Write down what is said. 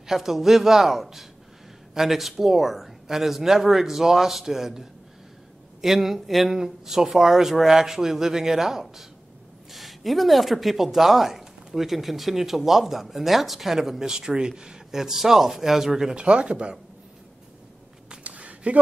have to live out and explore and is never exhausted in so far as we're actually living it out. Even after people die, we can continue to love them. And that's kind of a mystery itself, as we're going to talk about. He